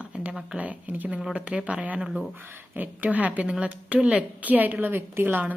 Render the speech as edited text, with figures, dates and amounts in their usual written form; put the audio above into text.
എൻ്റെ മക്കളെ, എനിക്ക് നിങ്ങളോട് ഇത്രയേ പറയാനുള്ളൂ. ഏറ്റവും ഹാപ്പി, നിങ്ങൾ ഏറ്റവും ലക്കി ആയിട്ടുള്ള വ്യക്തികളാണ്.